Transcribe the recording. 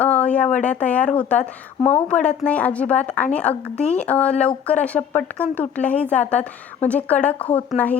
या वड्या तयार होतात, मऊ पडत नाही अजिबात आणि अगदी लवकर अशा पटकन तुटल्याही जातात, म्हणजे कडक होत नाही.